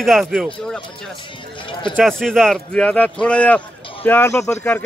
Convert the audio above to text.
دس دیو۔ جوڑا 85۔ 85,000 زیادہ، تھوڑا جیہا پیار محبت کر کے۔